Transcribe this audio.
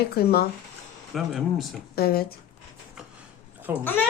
Kıyma. Değil mi? Emin misin? Evet. Tamam.